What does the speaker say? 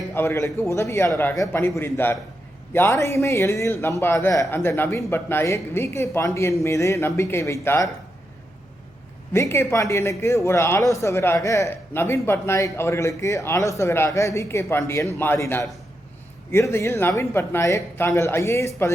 அவர்களுக்கு உதவியாளராக பணிபுரிந்தார். யாரையுமே எளிதில் நம்பாத அந்த நவீன் பட்நாயக் வி.கே. பாண்டியன் மீது நம்பிக்கை வைத்தார். வி.கே. பாண்டியனுக்கு ஒரு ஆலோசகராக, நவீன் பட்நாயக் அவர்களுக்கு ஆலோசகராக வி.கே. பாண்டியன் மாறினார். இறுதியில் நவீன் பட்நாயக் தாங்கள் IAS பதவி.